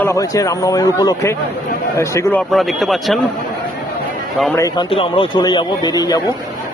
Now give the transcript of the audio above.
হয়েছে রামনবমীর উপলক্ষে, সেগুলো আপনারা দেখতে পাচ্ছেন। তো আমরা এখান থেকে আমরাও চলে যাব, বেরিয়ে যাব।